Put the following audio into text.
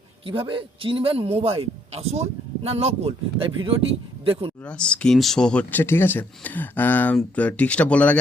কিভাবে চিনবেন মোবাইল আসল না নকল, তাই ভিডিওটি দেখুন। স্ক্রিন শো হচ্ছে, ঠিক আছে। ট্রিক্সটা বলার আগে।